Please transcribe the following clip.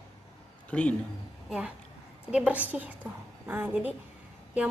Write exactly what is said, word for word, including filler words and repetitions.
Clean. Ya, jadi bersih tuh. Nah, jadi.